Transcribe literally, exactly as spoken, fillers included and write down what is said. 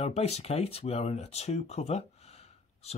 Our basic eight, we are in a two cover. So